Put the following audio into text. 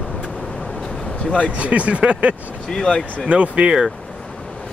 She likes it. She likes it. No fear.